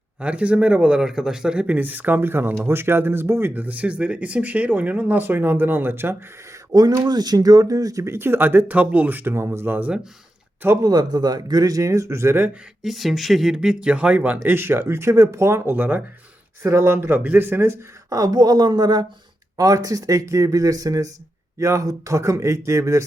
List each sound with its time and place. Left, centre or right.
0.2 s speech: centre
6.7 s speech: right
10.8 s speech: right
12.8 s speech: centre
14.4 s speech: right
16.6 s speech: right
18.1 s a woman's voice: right
19.5 s speech: right